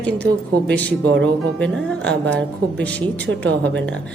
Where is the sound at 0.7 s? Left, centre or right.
Centre.